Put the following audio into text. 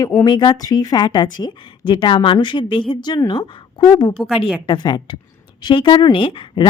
Omega-3 fat আছে, যেটা মানুষের দেহের জন্য খুব উপকারী একটা ফ্যাট। সেই কারণে।